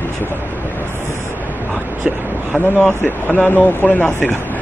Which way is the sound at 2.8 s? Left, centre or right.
Left.